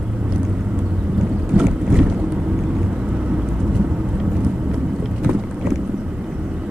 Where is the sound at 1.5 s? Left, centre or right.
Centre.